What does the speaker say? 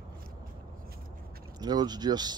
It was just